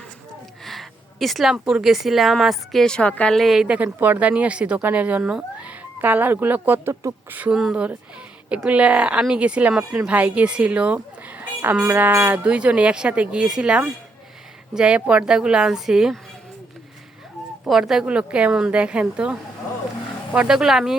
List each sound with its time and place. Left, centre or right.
0.6 s a sound: centre
1.6 s speech: centre
2.8 s a woman's voice: centre
3.3 s speech: centre
4.0 s speech: right; by 16.1 s centre
17.7 s speech: centre